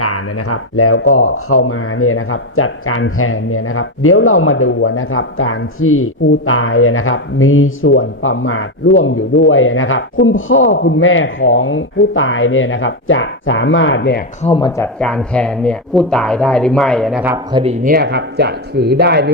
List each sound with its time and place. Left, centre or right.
0.0 s speech: left
14.4 s speech: centre; by 19.3 s right